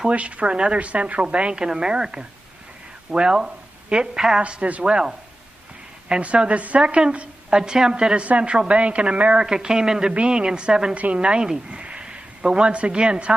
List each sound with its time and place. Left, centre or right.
0.0 s a woman's voice: right
6.2 s a woman's voice: right